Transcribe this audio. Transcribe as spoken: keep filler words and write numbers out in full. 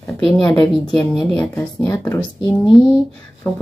Tapi ini ada wijennya di atasnya. Terus ini rumput.